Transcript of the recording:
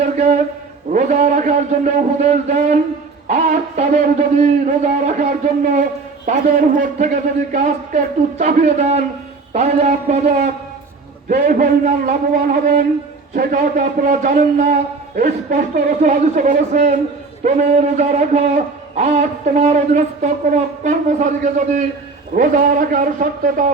রোজা রাখার জন্য উপদেশ দেন, আর তাদের যদি রোজা রাখার জন্য তাদের উপর থেকে যদি কাজকে একটু চাপিয়ে দেন, তাহলে আপনারা যে পরিমাণ লাভবান হবেন সেটা হয়তো আপনারা জানেন না। স্পষ্ট রসুল হাদিসে বলেছেন, তুমি রোজা রাখো আর তোমার অধীনস্থ কোন কর্মচারীকে যদি রোজা রাখার শর্ত।